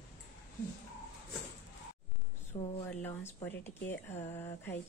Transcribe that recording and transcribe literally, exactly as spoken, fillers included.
So lunch ପରେ ଟିକେ ଖାଇକି।